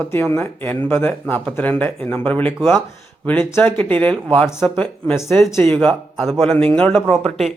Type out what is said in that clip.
31 80 42 ഈ നമ്പർ വിളിക്കുക. വിളിച്ചാൽ കിട്ടിയില്ലെങ്കിൽ വാട്സപ്പ് മെസ്സേജ് ചെയ്യുക. അതുപോലെ നിങ്ങളുടെ പ്രോപ്പർട്ടി.